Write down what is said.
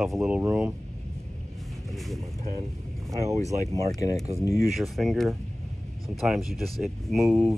A little room. Let me get my pen. I always like marking it because when you use your finger, sometimes it moves.